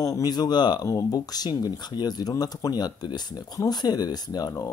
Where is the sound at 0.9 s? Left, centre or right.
Left.